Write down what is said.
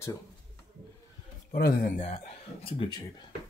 Too. But other than that, it's a good shape.